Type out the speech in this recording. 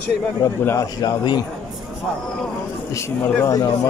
رب العرش العظيم. اشفي مرضانا.